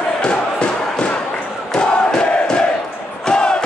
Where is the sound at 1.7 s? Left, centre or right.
Centre.